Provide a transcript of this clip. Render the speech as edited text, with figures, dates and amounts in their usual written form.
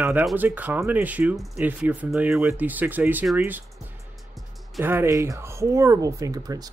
Now that was a common issue if you're familiar with the 6A series. It had a horrible fingerprint.